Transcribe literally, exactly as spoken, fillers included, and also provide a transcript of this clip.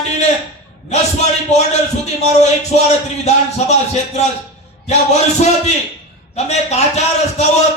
માંડીને નસવાડી બોર્ડર સુધી મારો એકસો આડત્રીસ વિધાનસભા ક્ષેત્ર છે. ત્યાં વર્ષોથી તમે કાચા રસ્તાઓ.